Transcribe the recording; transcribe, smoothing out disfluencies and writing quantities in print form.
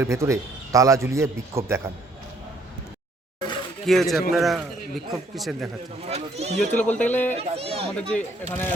ভেতরে তালা ঝুলিয়ে বিক্ষোভ দেখান। কি হয়েছে? আপনারা বিক্ষোভ কিসের দেখাচ্ছেন? কী হচ্ছিলো বলতে গেলে, আমাদের যে এখানে।